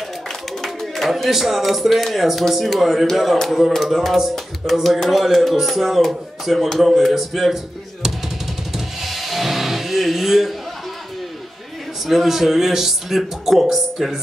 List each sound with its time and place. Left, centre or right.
0.6 s speech: centre
8.7 s music: centre
12.1 s speech: centre